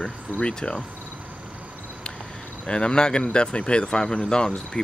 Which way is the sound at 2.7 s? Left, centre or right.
Left.